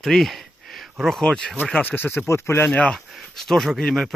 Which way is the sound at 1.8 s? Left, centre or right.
Left.